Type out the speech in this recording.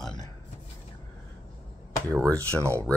The original.